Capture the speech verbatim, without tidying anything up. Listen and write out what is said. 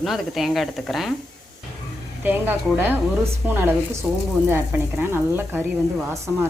அதுக்கு தேங்காய் எடுத்துக்கிறேன். தேங்காய் கூட ஒரு ஸ்பூன் அளவுக்கு சோம்பு வந்து ஆட் பண்ணிக்கிறேன். நல்லா கறி வந்து வாசமாக.